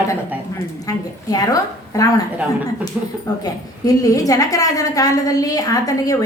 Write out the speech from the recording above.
ಹಾಗೆ ಯಾರು? ರಾವಣ. ರಾವಣ. ಓಕೆ. ಇಲ್ಲಿ ಜನಕರಾಜನ ಕಾಲದಲ್ಲಿ ಆತನಿಗೆ.